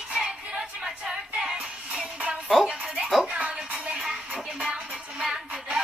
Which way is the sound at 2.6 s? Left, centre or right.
Right.